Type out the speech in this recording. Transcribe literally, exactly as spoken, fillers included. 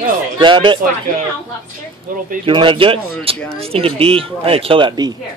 Grab it. Like a little baby. Do you remember how to do it? Stinking bee. I gotta kill that bee.